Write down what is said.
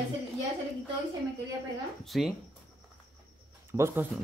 Ya se le quitó y se me quería pegar. Sí. Vos.